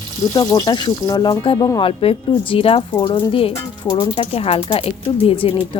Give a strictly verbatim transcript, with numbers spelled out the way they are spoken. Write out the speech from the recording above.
দুটো গোটা শুকনো লঙ্কা এবং অল্প একটু জিরা ফোড়ন দিয়ে ফোড়নটাকে হালকা একটু ভেজে নিতে।